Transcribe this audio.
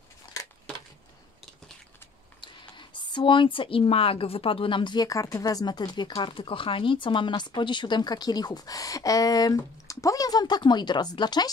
Słońce i mag. Wypadły nam dwie karty. Wezmę te dwie karty, kochani. Co mamy na spodzie? Siódemka kielichów. Powiem Wam tak, moi drodzy. Dla części